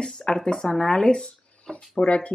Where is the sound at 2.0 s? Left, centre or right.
Left.